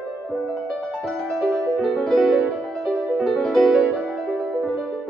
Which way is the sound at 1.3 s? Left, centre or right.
Centre.